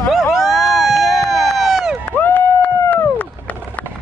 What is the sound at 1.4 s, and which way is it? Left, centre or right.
Run, centre.